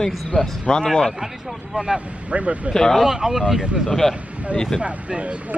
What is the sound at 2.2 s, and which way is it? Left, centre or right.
Speech, right.